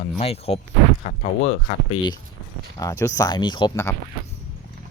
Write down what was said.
มันไม่ครบขาด power ขาดปี ชุดสายมีครบนะครับ